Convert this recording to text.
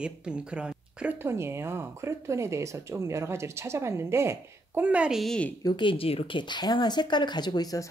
예쁜 그런 크로톤이에요. 크로톤에 대해서 좀 여러 가지로 찾아봤는데 꽃말이 요게 이제 이렇게 다양한 색깔을 가지고 있어서.